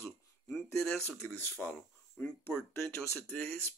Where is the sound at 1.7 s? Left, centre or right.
Left.